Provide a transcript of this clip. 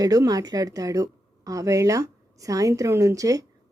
మాట్లాడతాడు. ఆ వేళ సాయంత్రం నుంచే.